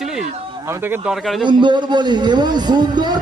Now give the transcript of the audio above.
আমি তোকে দরকার আছে। সুন্দর বোলিং এবং সুন্দর।